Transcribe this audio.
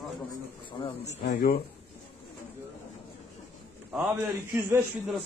Sana yazmış. He, yo. Abiler 205 bin lira.